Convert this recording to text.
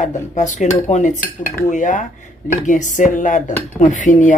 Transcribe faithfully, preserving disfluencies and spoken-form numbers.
Ladan. Paske nou konnen ti poud goya, li gen sèl ladan. Mwen fini.